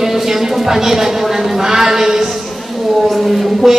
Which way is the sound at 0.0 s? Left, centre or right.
Centre.